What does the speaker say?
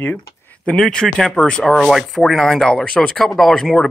The new True Tempers are like $49, so it's a couple dollars more to